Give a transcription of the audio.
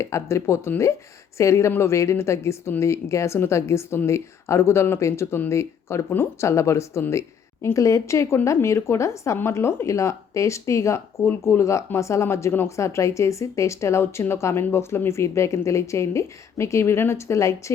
అద్దరిపోతుంది. శరీరంలో వేడిని తగ్గిస్తుంది, గ్యాసును తగ్గిస్తుంది, అరుగుదలను పెంచుతుంది, కడుపును చల్లబరుస్తుంది. ఇంకా లేట్ చేయకుండా మీరు కూడా సమ్మర్లో ఇలా టేస్టీగా కూల్ కూల్గా మసాలా మజ్జిగను ఒకసారి ట్రై చేసి టేస్ట్ ఎలా వచ్చిందో కామెంట్ బాక్స్లో మీ ఫీడ్బ్యాక్ని తెలియచేయండి. మీకు ఈ వీడియో నచ్చితే లైక్ చేయండి.